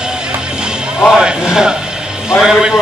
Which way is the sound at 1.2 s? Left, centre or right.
Right.